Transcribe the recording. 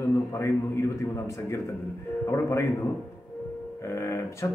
എന്ന് പറയുന്നു 23-ാം സങ്കീർത്തനത്തിൽ. അവിടെ പറയുന്നു,